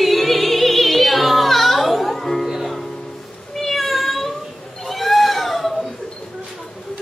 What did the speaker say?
Miau. Miau. Miau.